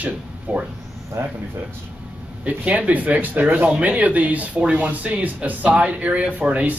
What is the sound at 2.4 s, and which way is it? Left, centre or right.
A man's voice, right.